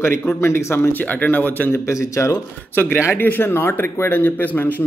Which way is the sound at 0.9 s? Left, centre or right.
Left.